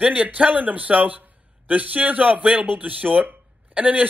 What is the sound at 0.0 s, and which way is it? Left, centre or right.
A man's voice, right.